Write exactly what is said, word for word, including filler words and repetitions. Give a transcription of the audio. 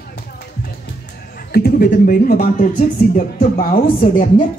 Kính thưa quý vị thân mến, và ban tổ chức xin được thông báo giờ đẹp nhất.